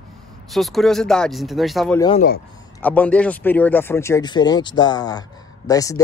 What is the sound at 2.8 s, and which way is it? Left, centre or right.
Speech, centre.